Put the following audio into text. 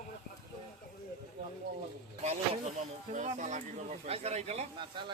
ভালোবাসার মানুষ, চালাকি করবার।